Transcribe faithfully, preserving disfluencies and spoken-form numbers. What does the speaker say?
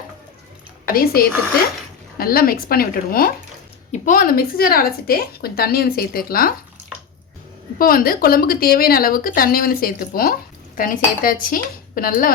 அதையும் சேர்த்துட்டு நல்லா மிக்ஸ் பண்ணி விட்டுடுவோம். இப்போது அந்த மிக்ஸி ஜாரை அலசிட்டு கொஞ்சம் தண்ணி வந்து சேர்த்துக்கலாம். இப்போ வந்து குழம்புக்கு தேவையான அளவுக்கு தண்ணி வந்து சேர்த்துப்போம். தண்ணி சேர்த்தாச்சு. இப்போ நல்லா.